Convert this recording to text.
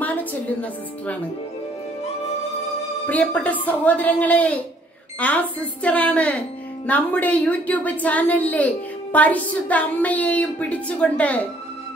ചൊല്ലുന്ന സിസ്റ്ററാണ്. പ്രിയപ്പെട്ട സഹോദരങ്ങളെ, ആ സിസ്റ്ററാണ് നമ്മുടെ യൂട്യൂബ് ചാനലിലെ പരിശുദ്ധ അമ്മയെയും പിടിച്ചുകൊണ്ട്.